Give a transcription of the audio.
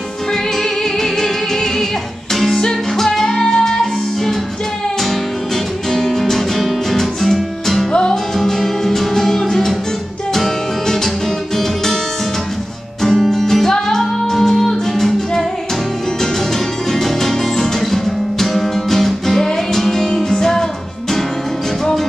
Free sequestered days, olden days, golden days, days of new.